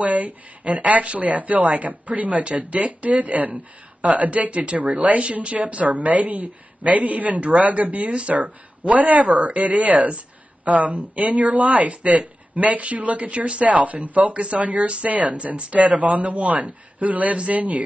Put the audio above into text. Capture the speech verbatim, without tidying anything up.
Way. And actually, I feel like I'm pretty much addicted and uh, addicted to relationships, or maybe, maybe even drug abuse or whatever it is, um, in your life that makes you look at yourself and focus on your sins instead of on the one who lives in you.